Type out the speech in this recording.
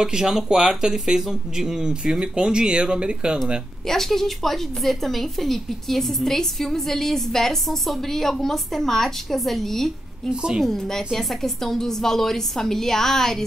Que já no quarto ele fez um filme com dinheiro americano, né? E acho que a gente pode dizer também, Felipe, que esses três filmes eles versam sobre algumas temáticas ali em comum, né? Tem essa questão dos valores familiares.